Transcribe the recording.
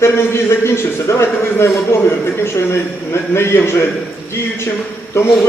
Термін дії закінчився. Давайте визнаємо договір таким, що він не є вже діючим. Тому ви.